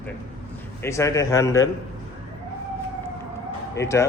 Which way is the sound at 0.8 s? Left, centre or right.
Centre.